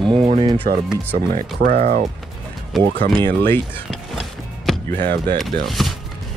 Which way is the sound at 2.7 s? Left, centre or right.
Centre.